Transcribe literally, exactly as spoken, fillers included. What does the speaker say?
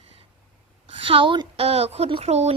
เขาเอ่อคุณครู